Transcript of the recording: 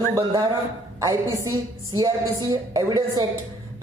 બંધારણ, IPC, CrPC, evidence act.